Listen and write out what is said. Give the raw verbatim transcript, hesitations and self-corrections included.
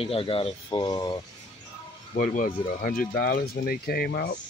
I got it for, what was it, a hundred dollars when they came out?